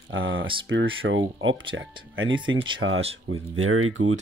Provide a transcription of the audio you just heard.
spiritual object, anything charged with very good